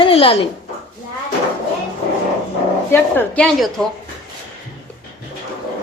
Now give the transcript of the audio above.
લાલી tractor ક્યાં ગયો થો?